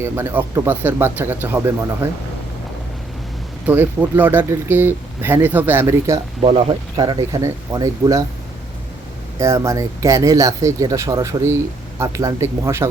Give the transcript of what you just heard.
মানে অক্টোপাসের বাচ্চা কাচ্চা হবে মনে হয়। তো এই ফোর্ট লডারডেলকে ভেনিস অফ আমেরিকা বলা হয়, কারণ এখানে অনেকগুলা মানে ক্যানেল আছে যেটা সরাসরি আটলান্টিক মহাসাগর।